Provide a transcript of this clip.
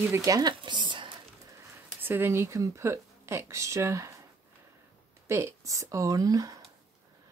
The gaps, so then you can put extra bits on.